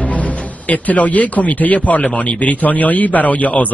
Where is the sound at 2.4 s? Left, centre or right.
Left.